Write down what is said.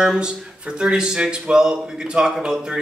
Terms for 36, well, we could talk about